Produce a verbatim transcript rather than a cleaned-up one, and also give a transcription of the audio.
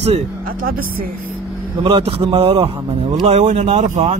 اطلع بالسيف. المرأة تخدم على روحها معناها، والله وين نعرفها.